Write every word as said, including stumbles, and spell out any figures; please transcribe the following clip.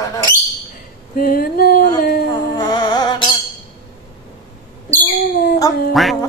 La la la. La la la.